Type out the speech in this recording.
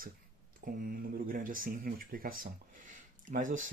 Com um número grande assim em multiplicação. Mas eu